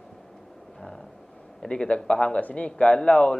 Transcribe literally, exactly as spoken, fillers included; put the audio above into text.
Ha. Jadi kita faham kat sini, kalau